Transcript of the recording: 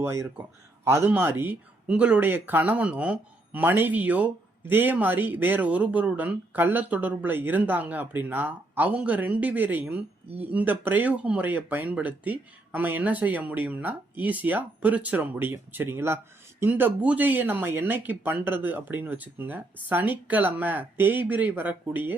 இருக்கும். அது மாதிரி உங்களுடைய கணவனோ மனைவியோ இதே மாதிரி வேற ஒருவருடன் கள்ள தொடர்புல இருந்தாங்க அப்படின்னா அவங்க ரெண்டு பேரையும் இந்த பிரயோக முறையை பயன்படுத்தி நம்ம என்ன செய்ய முடியும்னா ஈஸியாக பிரிச்சிட முடியும். சரிங்களா? இந்த பூஜையை நம்ம என்னைக்கு பண்றது அப்படின்னு வச்சுக்கோங்க, சனிக்கிழமை தேய்பிறை வரக்கூடிய